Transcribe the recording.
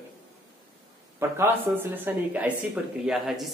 प्रकाश संश्लेषण एक ऐसी प्रक्रिया है जिस